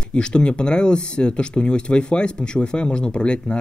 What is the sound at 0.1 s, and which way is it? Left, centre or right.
Speech, left.